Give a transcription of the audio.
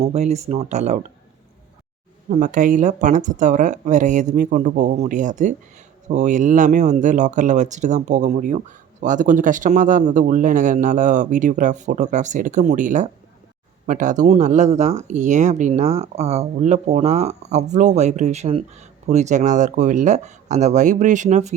Mobile is not allowed. நம்ம கையில் பணத்தை தவிர வேறு எதுவுமே கொண்டு போக முடியாது. ஸோ எல்லாமே வந்து லாக்கரில் வச்சுட்டு தான் போக முடியும். ஸோ அது கொஞ்சம் கஷ்டமாக தான் இருந்தது. உள்ளே எனக்கு என்னால் வீடியோகிராஃப், ஃபோட்டோகிராஃப்ஸ் எடுக்க முடியல. பட் அதுவும் நல்லது தான். ஏன் அப்படின்னா உள்ளே போனால் அவ்வளோ வைப்ரேஷன் பூரி ஜெகநாதர் கோவிலில். அந்த வைப்ரேஷனை.